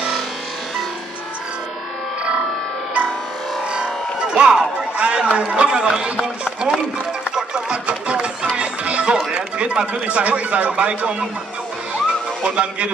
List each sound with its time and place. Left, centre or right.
3.7 s a sound: right
6.2 s speech: centre
7.3 s music: centre
7.8 s run: right
8.5 s music: right
9.3 s a man's voice: right
12.4 s a man's voice: right